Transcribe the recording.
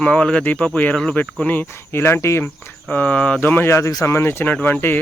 మామూలుగా దీపపు ఎర్రలు పెట్టుకుని ఇలాంటి దోమ జాతికి సంబంధించినటువంటి.